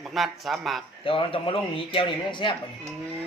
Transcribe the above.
บักนัดสามหมาก แต่ว่ามันต้องมาลงหนีแก้วนี่มันยังแซ่บบัดนี้